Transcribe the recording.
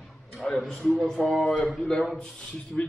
Og jeg beslutter for, at jeg vil lige lave en sidste video.